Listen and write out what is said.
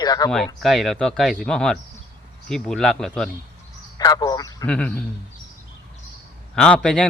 แหละครับผม ห่วยใกล้แล้วตัวใกล้สิมาฮอดพี่บุญรักแล้วตัวนี้ ครับผม เอาเป็นยัง